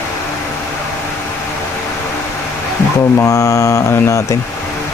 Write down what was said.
Ito mga ano natin.